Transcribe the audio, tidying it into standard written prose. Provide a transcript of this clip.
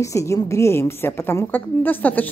Сидим, греемся, потому как достаточно.